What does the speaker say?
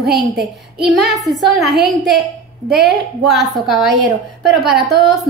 Gente, y más si son la gente del Guaso, caballero. Pero para todos.